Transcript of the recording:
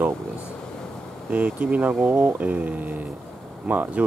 丈夫です。で、きびなごを、まあ、